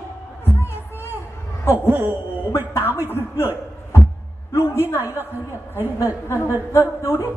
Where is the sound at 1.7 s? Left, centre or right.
Right.